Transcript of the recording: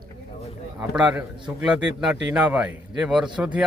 આપણા શુક્લતીર્થના ટીનાભાઈ જે વર્ષોથી.